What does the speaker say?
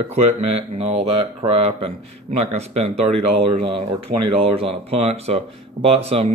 equipment and all that crap, and I'm not going to spend $30 on or $20 on a punch. So I bought some